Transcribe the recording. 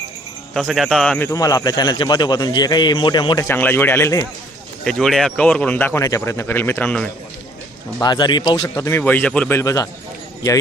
तसंच आता मी तुम्हाला आपल्या चॅनलच्या माध्यमातून जे काही मोठ्या मोठ्या चांगल्या जोड्या आलेले आहे, ते जोड्या कवर करून दाखवण्याचा प्रयत्न करेल मित्रांनो मी. बाजार बी पाहू शकता तुम्ही, वैजापूर बैल बाजार. या.